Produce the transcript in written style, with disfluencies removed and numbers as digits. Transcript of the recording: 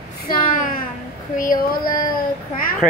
Some Crayola crayons.